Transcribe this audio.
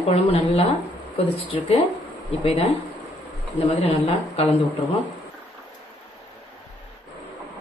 குழம்பு நல்லா கொதிச்சிட்ருக்கு. இப்போ இதை இந்த மாதிரி நல்லா கலந்து விட்டுருவோம்.